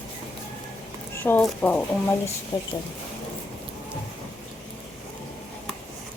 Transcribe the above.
Siopaw, umalis ka dyan.